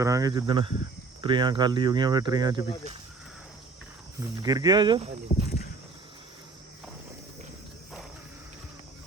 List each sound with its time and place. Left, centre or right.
0.0 s speech: centre
4.4 s speech: centre
5.3 s a sound: left